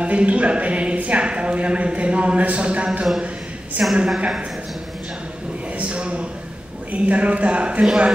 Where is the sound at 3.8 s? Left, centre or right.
Right.